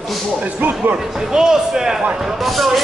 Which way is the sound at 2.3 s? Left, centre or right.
Centre.